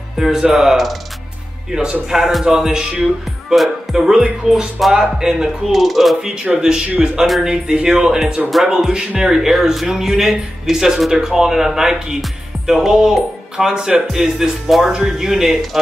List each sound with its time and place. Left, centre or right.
0.4 s speech: centre
2.0 s speech: centre
5.7 s speech: centre
6.6 s speech: centre
13.7 s speech: right
14.1 s speech: centre